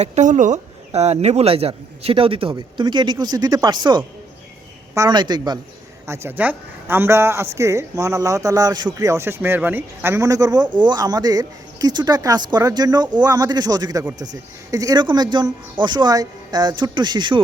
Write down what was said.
একটা হলো নেবুলাইজার, সেটাও দিতে হবে। তুমি কি এডিকুসি দিতে পারছো? পারো নাই তো ইকবাল। আচ্ছা যাক, আমরা আজকে মহান আল্লাহ তাআলার শুকরিয়া, অশেষ মেহেরবানি। আমি মনে করব ও আমাদের কিছুটা কাজ করার জন্য ও আমাদেরকে সহযোগিতা করতেছে। এই যে এরকম একজন অসহায় ছোট্ট শিশু।